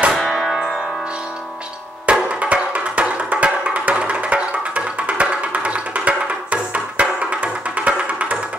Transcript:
(no speech)